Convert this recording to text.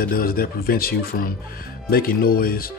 That does, that prevents you from making noise.